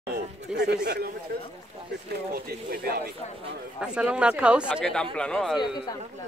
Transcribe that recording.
This is Barcelona coast. Aquest ample, no?